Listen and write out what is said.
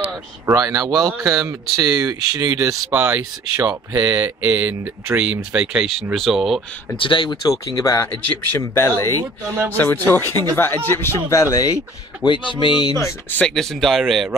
Right, now welcome to Shenouda's Spice Shop here in Dreams Vacation Resort. And today we're talking about Egyptian belly. So we're talking about Egyptian belly, which means sickness and diarrhea.